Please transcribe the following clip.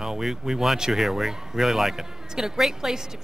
We want you here. We really like it. It's got a great place to